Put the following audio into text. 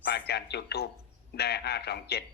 พระอาจารย์จุดธูปได้ 527